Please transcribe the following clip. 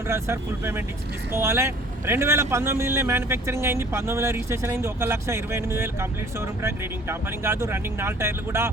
రాదు sir, full payment ఇచ్చి తీసుకోవాలి. 2019లో మ్యానుఫ్యాక్చరింగ్ అయింది, 19లో రిజిస్ట్రేషన్ అయింది. 1,28,000 complete showroom track, reading tampering కాదు. రన్నింగ్ నాలుగు టైర్లు కూడా.